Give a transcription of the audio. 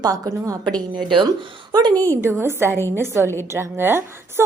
பார்க்கணும் அப்படின்னதும் உடனே இந்துவும் சரின்னு சொல்லிடுறாங்க. ஸோ.